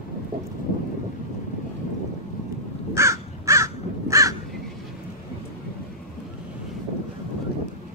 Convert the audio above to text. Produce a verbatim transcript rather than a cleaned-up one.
(no speech)